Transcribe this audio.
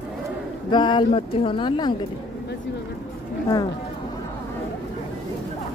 በዓል መጡ ይሆናል እንግዲህ።